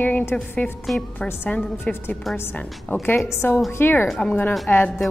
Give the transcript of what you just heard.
Here into 50% and 50%. Okay, so here I'm gonna add the